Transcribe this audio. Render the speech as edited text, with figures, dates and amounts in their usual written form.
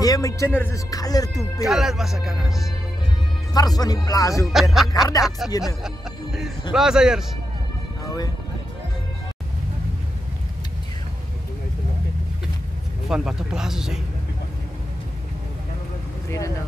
Nee, my kinders is colour toe. Colored was 'n kanas. Vars van die plaas op, hardags ene. Plaaseiers. Awe. Van watter plaas is hy? Vredendal.